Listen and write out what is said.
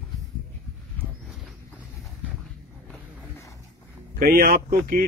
कहीं आपको कीट।